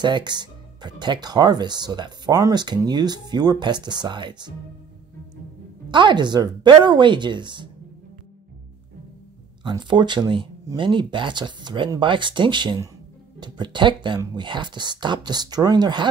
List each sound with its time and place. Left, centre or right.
0.0 s speech: centre
5.9 s speech: centre
9.6 s speech: centre